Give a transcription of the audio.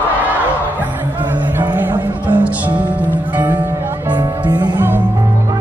날 바라봐주던 그 눈빛.